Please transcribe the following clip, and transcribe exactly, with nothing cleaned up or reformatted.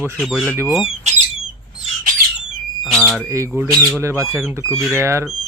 অবশ্যই বইলা দিব। আর এই গোল্ডেন ইগলের বাচ্চা কিন্তু খুবই রেয়ার।